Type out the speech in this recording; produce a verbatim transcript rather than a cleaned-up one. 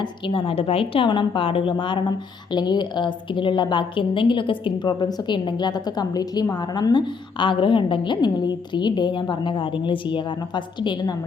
Skin നന്നായിട്ട് bright ആവണം, പാടുകൾ മാറണം, അല്ലെങ്കിൽ സ്കിന്നിലുള്ള ബാക്കി എന്തെങ്കിലുമൊക്കെ സ്കിൻ പ്രോബ്ലംസ് ഒക്കെ ഉണ്ടെങ്കിൽ അതൊക്കെ കംപ്ലീറ്റ്ലി മാറണം എന്ന് ആഗ്രഹം ഉണ്ടെങ്കിൽ നിങ്ങൾ ഈ ത്രീ ഡേ ഞാൻ പറഞ്ഞ കാര്യങ്ങൾ ചെയ്യുക. കാരണം ഫസ്റ്റ് ഡേയിൽ നമ്മൾ.